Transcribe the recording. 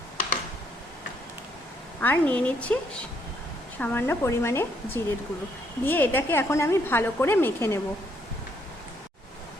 আর নিয়ে নিচ্ছি সামান্য পরিমাণে জিরের গুঁড়ো। দিয়ে এটাকে এখন আমি ভালো করে মেখে নেব।